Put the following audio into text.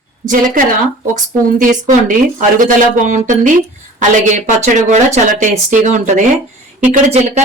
జీలకర్ర ఒక స్పూన్ తీసుకోండి, అరుగుదల బాగుంటుంది. అలాగే పచ్చడి కూడా చాలా టేస్టీగా ఉంటుంది. ఇక్కడ జీలకర్ర.